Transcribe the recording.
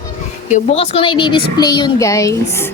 Bukas ko na i-display yun, guys.